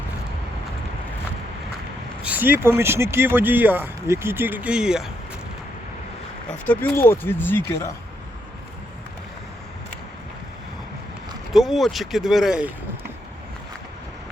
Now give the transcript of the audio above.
Всі помічники водія, які тільки є. Автопілот від Зікера. Доводчики дверей.